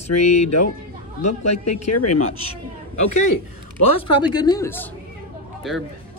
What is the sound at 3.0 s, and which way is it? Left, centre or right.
Speech, left.